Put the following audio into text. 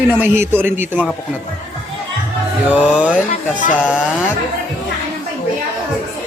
Yun, may hito rin dito mga kapuknat. Yun, kasat.